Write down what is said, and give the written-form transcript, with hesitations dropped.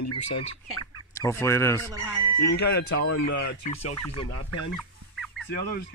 90%. Okay. Hopefully it is. You can kind of tell in the two silkies in that pen. See how those